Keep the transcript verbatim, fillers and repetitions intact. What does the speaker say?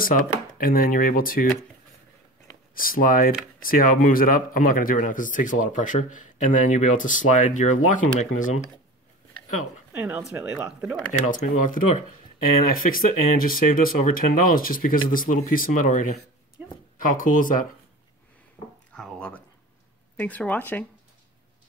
Up, and then you're able to slide. See how it moves it up? I'm not gonna do it now because it takes a lot of pressure. And then you'll be able to slide your locking mechanism out. And ultimately lock the door. And ultimately lock the door. And I fixed it and just saved us over ten dollars just because of this little piece of metal right here. Yep. How cool is that? I love it. Thanks for watching.